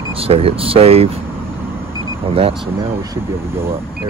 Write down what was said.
So hit save on that. So now we should be able to go up. There.